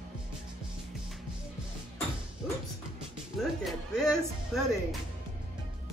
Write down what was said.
Oops, look at this pudding.